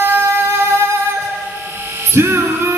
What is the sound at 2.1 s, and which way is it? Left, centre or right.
Music, right.